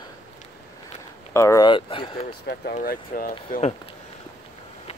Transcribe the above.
All right. See if they respect our right to film.